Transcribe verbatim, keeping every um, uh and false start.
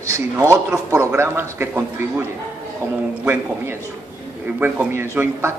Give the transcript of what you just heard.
Sino otros programas que contribuyen, como Un Buen Comienzo. Un Buen Comienzo impacta.